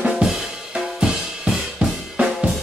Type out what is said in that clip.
(no speech)